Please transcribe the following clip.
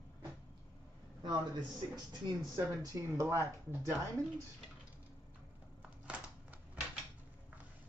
Now onto the 16-17 Black Diamond.